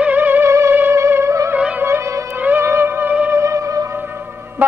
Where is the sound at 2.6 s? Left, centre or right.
Right.